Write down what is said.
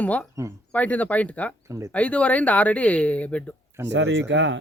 ಪಾಯಿಂಟಿಂದ ಪಾಯಿಂಟ್ಕ 5.5ರಿಂದ 6 ಅಡಿ bed. Sir, ಈಗ.